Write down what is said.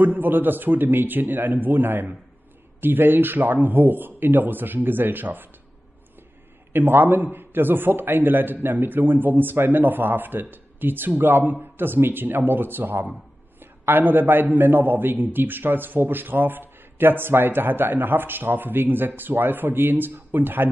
Gefunden wurde das tote Mädchen in einem Wohnheim. Die Wellen schlagen hoch in der russischen Gesellschaft. Im Rahmen der sofort eingeleiteten Ermittlungen wurden zwei Männer verhaftet, die zugaben, das Mädchen ermordet zu haben. Einer der beiden Männer war wegen Diebstahls vorbestraft, der zweite hatte eine Haftstrafe wegen Sexualvergehens und